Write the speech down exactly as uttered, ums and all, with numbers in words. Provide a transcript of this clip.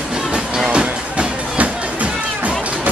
Oh, man.